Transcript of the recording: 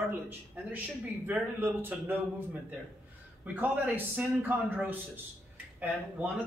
Cartilage, and there should be very little to no movement there. We call that a synchondrosis. And one of